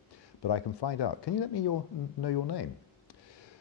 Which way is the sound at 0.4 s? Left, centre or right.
Left.